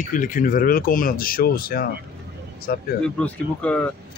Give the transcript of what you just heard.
Willen kunnen verwelkomen naar de shows, ja. Snap je? Broski, ik heb ook.